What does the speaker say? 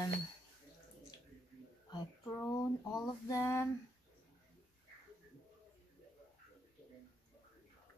I prune all of them.